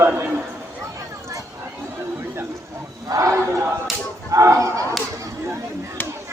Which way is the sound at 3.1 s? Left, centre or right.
Right.